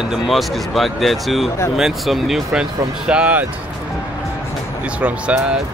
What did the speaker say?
And the mosque is back there too. We met some new friends from Chad. He's from Chad.